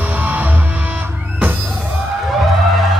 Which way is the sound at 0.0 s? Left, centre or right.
Right.